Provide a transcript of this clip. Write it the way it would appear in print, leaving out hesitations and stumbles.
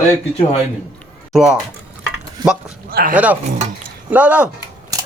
কিছু হয়নি। বাক দাও দাও দাও।